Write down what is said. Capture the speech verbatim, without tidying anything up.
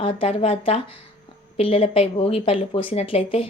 ఆ తర్వాత పిల్లలపై భోగి పళ్ళు పోసినట్లయితే.